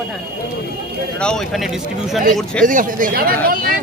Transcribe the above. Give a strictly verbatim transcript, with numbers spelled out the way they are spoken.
এরাও এখানে ডিস্ট্রিবিউশন করছে।